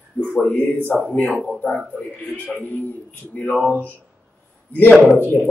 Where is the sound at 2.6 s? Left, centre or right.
Left.